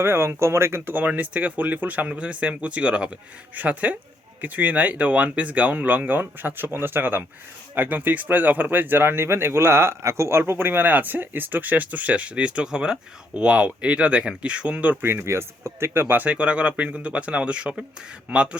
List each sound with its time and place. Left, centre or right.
0.0 s speech: right; by 14.9 s centre
15.0 s speech: right; by 18.4 s centre